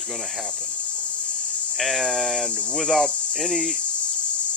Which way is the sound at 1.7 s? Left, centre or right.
Centre.